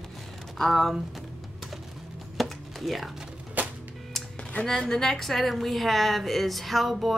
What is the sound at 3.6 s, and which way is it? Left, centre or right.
Music, right.